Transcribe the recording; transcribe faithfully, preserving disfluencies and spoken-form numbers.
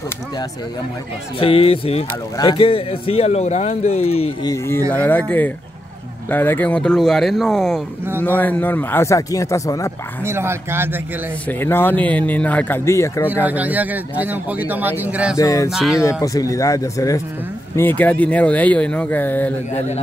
Que usted hace, digamos, esto así. Sí, sí. A lo grande. Es que sí, a lo grande y, y, y la verdad que la verdad que en otros lugares no, no, no es normal. O sea, aquí en esta zona, paja. Ni los alcaldes que le... Sí, no, ni, ni en las alcaldías creo que ni las alcaldías que tienen un poquito más de ingresos. De, sí, de posibilidad de hacer esto. Uh-huh. Ni siquiera dinero de ellos, y no que el, del